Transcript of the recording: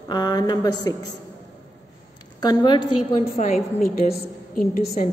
Number 6, convert 3.5 meters into centimeters.